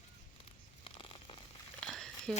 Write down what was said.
हे.